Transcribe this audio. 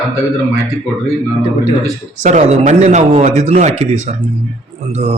ಅಂಥವಿದ್ರೆ ಮಾಹಿತಿ ಕೊಡ್ರಿ, ನಾನು ಅವ್ರಿಗೆ ನೋಟಿಸ್ ಕೊಡ್ತೀನಿ. ಸರ್, ಅದು ಮೊನ್ನೆ ನಾವು ಅದಿದ್ದನ್ನು ಹಾಕಿದ್ದೀವಿ ಸರ್, ನಿಮ್ಮ ಒಂದು.